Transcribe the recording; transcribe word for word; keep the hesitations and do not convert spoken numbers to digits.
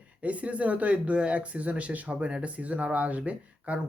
এই সিরিজের হয়তো এই দু এক সিজনে শেষ হবে না, এটা সিজন আরও আসবে, কারণ।